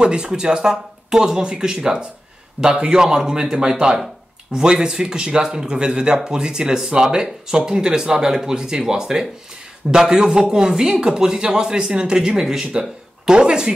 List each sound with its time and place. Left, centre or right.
0.0 s speech: right
2.6 s a man's voice: right
2.9 s speech: centre